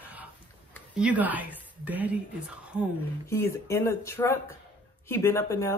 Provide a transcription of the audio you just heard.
You guys, Daddy is home. He is in a truck. He been up in there.